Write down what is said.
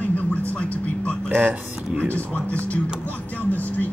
I know what it's like to be buttless. S U. I just want this dude to walk down the street.